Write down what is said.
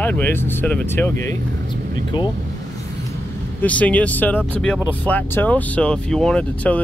Sideways instead of a tailgate. That's pretty cool. This thing is set up to be able to flat tow, so if you wanted to tow